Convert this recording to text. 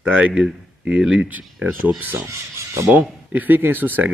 Tiger e Elite é a sua opção, tá bom? E fiquem sossegados.